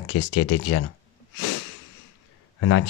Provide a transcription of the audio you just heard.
Chestie de genul. În